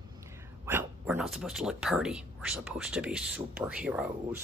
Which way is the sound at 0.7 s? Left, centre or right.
Centre.